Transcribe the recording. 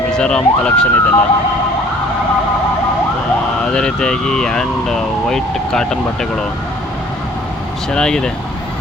Mizoram collection ಇದೆಲ್ಲ. ಅದೇ ರೀತಿಯಾಗಿ and white cotton ಬಟ್ಟೆಗಳು ಚೆನ್ನಾಗಿದೆ.